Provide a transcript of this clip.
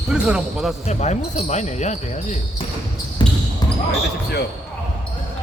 그래서 못 받았어. 그래, 많이 먹으면 많이 내야지. 많이 드십시오.